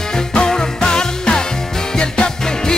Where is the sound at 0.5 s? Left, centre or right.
Centre.